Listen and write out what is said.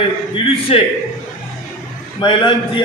150 महिलांची.